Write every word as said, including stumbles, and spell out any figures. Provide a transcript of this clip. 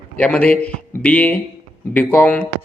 यामध्ये बी A, B com.